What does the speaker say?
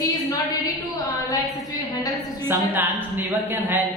She is not ready to handle the situation. Sometimes neighbor can help.